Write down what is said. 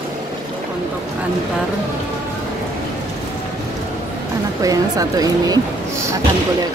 Untuk antar anakku yang satu ini akan kuliah.